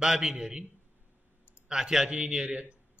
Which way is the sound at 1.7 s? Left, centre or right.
Centre.